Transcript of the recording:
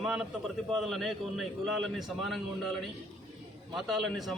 సమానత్వ ప్రతిపాదనలు అనేక ఉన్నాయి. కులాలన్నీ సమానంగా ఉండాలని, మతాలన్నీ.